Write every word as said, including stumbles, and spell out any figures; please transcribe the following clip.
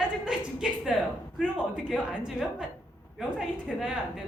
짜증나 죽겠어요. 그러면 어떻게 해요? 앉으면 명상이 되나요? 안 되나요?